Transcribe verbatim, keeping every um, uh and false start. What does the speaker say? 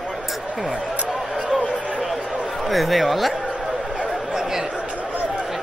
Come on. What is they all that? Get it.